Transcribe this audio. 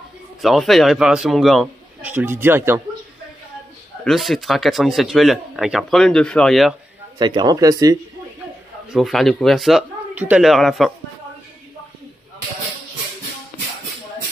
Ça en fait les réparations mon gars, hein. Je te le dis direct. Hein. Le Setra 410 actuel avec un problème de feu arrière, ça a été remplacé. Je vais vous faire découvrir ça tout à l'heure à la fin.